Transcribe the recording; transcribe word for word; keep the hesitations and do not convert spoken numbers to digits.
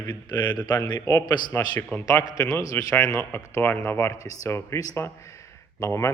Детальний опис, наші контакти. Ну, звичайно, актуальна вартість цього крісла на момент.